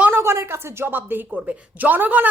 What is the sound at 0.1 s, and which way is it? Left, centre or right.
Speech, right.